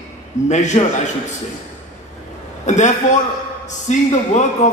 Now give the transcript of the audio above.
measured, I should say. And therefore, seeing the work of